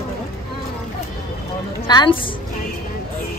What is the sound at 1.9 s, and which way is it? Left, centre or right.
Speech, centre.